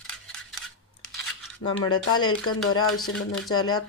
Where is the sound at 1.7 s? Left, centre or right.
Left.